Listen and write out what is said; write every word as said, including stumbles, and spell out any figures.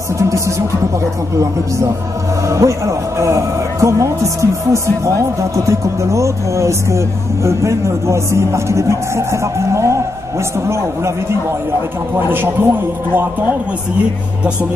C'est une décision qui peut paraître un peu, un peu bizarre. Oui, alors, euh, comment est-ce qu'il faut s'y prendre d'un côté comme de l'autre? Est-ce que Eupen doit essayer de marquer des buts très très rapidement? Westerlo, vous l'avez dit, bon, avec un point il est champion, il doit attendre ou essayer d'assommer.